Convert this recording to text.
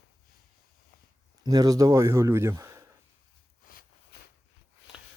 Не роздавав його людям.